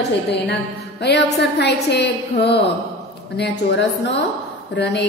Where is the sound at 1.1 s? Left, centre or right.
Left.